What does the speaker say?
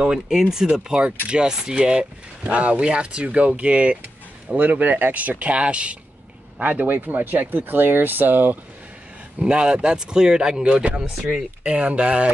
Going into the park just yet. We have to go get a little bit of extra cash. I had to wait for my check to clear, so now that that's cleared, I can go down the street and